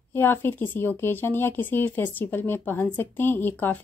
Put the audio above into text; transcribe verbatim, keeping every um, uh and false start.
या फिर किसी ओकेजन या किसी भी फेस्टिवल में पहन सकते हैं। ये काफ़ी।